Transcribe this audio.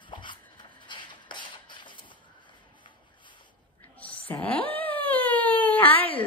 Say, I